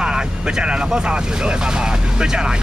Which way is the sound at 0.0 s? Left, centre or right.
Centre.